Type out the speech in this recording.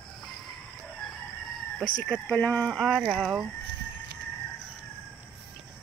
Pasikat pa lang ang araw.